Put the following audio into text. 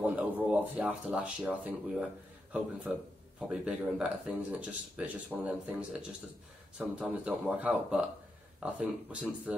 Want overall, obviously after last year, I think we were hoping for probably bigger and better things, and it's just one of them things that just sometimes don't work out. But I think since